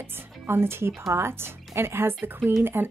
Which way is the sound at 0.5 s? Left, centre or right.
Right.